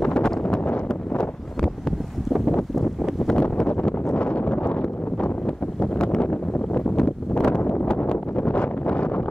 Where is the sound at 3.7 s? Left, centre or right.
Left.